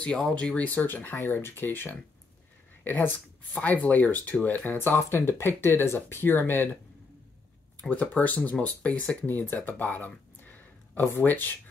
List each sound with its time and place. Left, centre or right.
0.0 s speech: centre
1.1 s speech: left
7.9 s speech: left
9.5 s speech: left